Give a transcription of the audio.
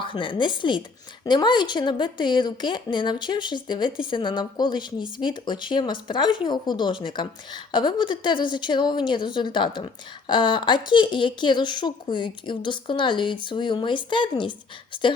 Не слід. Не маючи набитої руки, не навчившись дивитися на навколишній світ очима справжнього художника, а ви будете розочаровані результатом. А ті, які розшукують і вдосконалюють свою майстерність, встигають.